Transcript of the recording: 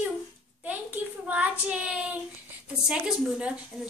Thank you for watching. The Sega's Moona and the